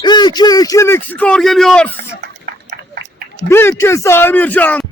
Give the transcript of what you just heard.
2-2'lik skor geliyor. Bir kez daha Emircan.